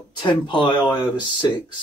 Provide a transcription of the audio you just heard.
10 pi I over 6.